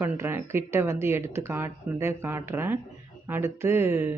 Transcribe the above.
பண்ணுறேன். கிட்ட வந்து எடுத்து காட்டுனதை காட்டுறேன். அடுத்து.